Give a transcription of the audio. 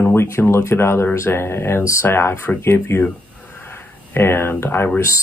We can look at others and say, I forgive you, and I